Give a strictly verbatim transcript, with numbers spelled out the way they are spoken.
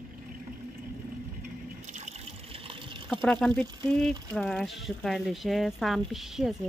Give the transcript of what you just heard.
Kapra khan bi thik pra sukai loise, sun bishi ase.